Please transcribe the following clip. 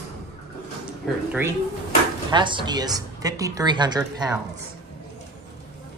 Here at 3. Capacity is 5,300 pounds.